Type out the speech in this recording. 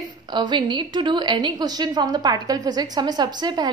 We need to do any question from the particle physics, हमें सबसे पहले